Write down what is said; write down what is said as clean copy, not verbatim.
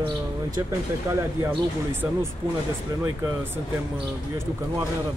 Începem pe calea dialogului, să nu spună despre noi că suntem, eu știu, că nu avem răbdare.